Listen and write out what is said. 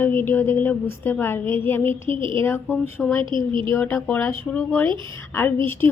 Video দেখলে বুঝতে পারবে যে আমি ঠিক এরকম সময় ঠিক ভিডিওটা করা শুরু করি আর বৃষ্টি।